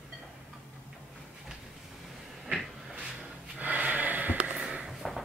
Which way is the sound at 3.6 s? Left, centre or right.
Right.